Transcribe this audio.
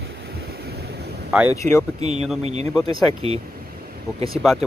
Aí eu tirei o pequenininho do menino e botei esse aqui. Porque se bater